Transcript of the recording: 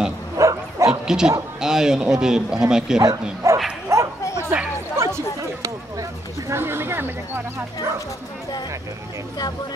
Egy kicsit álljon odébb, ha megkérhetnénk. Még elmegyek arra hátra.